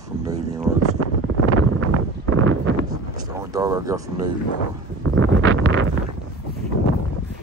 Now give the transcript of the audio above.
From Navy and Roxy. That's the only dollar I got from Navy now.